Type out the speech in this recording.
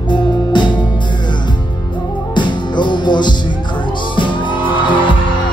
Yeah. No more secrets.